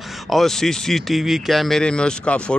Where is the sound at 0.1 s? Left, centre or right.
Centre.